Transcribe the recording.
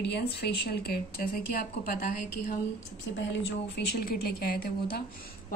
Radiance facial kit. जैसे कि आपको पता है कि हम सबसे पहले जो फेशियल किट लेके आए थे वो था।